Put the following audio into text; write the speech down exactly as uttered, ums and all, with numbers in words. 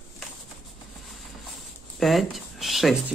пять, шесть.